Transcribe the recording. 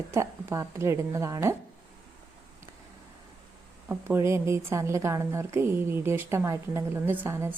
അടുത്ത പാർട്ടിലിടുന്നതാണ്. അപ്പോൾ എന്റെ ഈ ചാനൽ കാണുന്നവർക്ക് ഈ വീഡിയോ ഇഷ്ടമായിട്ടുണ്ടെങ്കിൽ ഒന്ന് ചാനൽ